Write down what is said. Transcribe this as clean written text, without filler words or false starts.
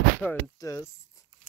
könntest.